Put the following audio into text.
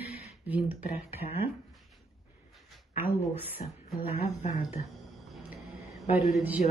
Vindo pra cá, a louça lavada. Barulho de geladeira.